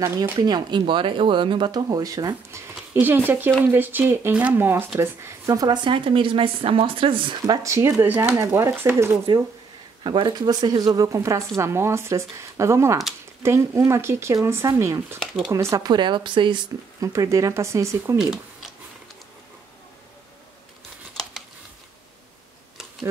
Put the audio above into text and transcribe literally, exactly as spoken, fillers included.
Na minha opinião, embora eu ame o batom roxo, né? E, gente, aqui eu investi em amostras. Vocês vão falar assim, ai, Tamires, mas amostras batidas já, né? Agora que você resolveu, agora que você resolveu comprar essas amostras. Mas vamos lá. Tem uma aqui que é lançamento. Vou começar por ela pra vocês não perderem a paciência aí comigo.